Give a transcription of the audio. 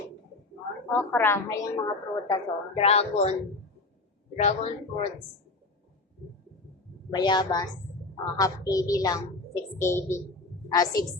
Okra, ayan mga prutas, oh. Dragon. Dragon fruits. Bayabas. Oh, half KD lang. 6 KD. Ah, 6.